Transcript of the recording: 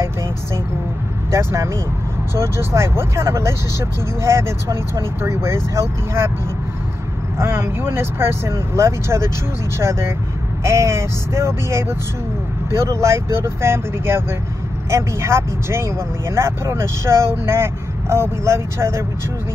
Single, that's not me. So it's just like, what kind of relationship can you have in 2023 where it's healthy, happy, you and this person love each other, choose each other, and still be able to build a life, build a family together, and be happy genuinely, and not put on a show, not, oh, we love each other, we choose.